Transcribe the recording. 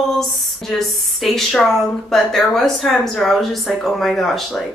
Just stay strong. But there was times where I was just like, oh my gosh, like,